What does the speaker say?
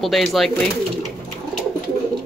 Days likely.